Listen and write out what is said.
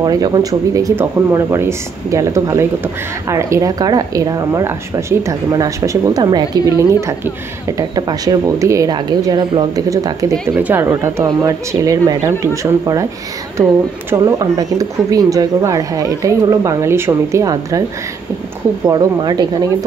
পরে যখন ছবি দেখি তখন মনে পড়ে, ইস গেলে তো ভালোই করতাম। আর এরা কারা? এরা আমার আশপাশেই থাকে, মানে আশপাশে বলতে আমরা একই বিল্ডিংয়েই থাকি। এটা একটা পাশের বৌদি, এর আগেও যারা ব্লগ দেখেছো তাকে দেখতে পেয়েছো। আর ওটা তো আমার ছেলের ম্যাডাম, টিউশন পড়ায়। তো চলো আমরা কিন্তু খুবই এনজয় করবো। আর হ্যাঁ, এটাই হলো বাঙালি সমিতি আদ্রায়, খুব বড় মাঠ। এখানে কিন্তু।